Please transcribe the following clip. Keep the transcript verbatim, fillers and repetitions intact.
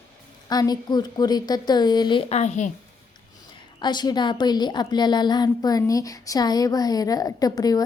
आणि कुरकुरीत तळलेली आहे. अशी डाळ पहिली आपल्याला लहानपणी शाळेबाहेर टपरीवर.